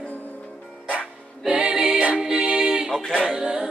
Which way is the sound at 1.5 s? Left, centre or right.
Right.